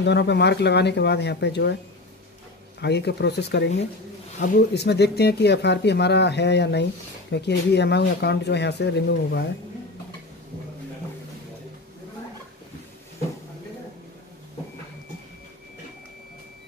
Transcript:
दोनों पे मार्क लगाने के बाद यहाँ पे जो है आगे का प्रोसेस करेंगे। अब इसमें देखते हैं कि FRP हमारा है या नहीं, क्योंकि अभी MI account जो है यहाँ से रिमूव हुआ है।